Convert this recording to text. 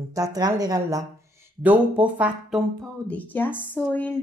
Trallirallà. Dopo fatto un po' di chiasso il.